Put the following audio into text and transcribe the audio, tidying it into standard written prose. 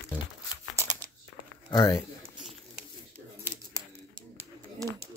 All right.